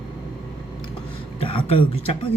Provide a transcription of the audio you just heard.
아까 여기 짜파게티.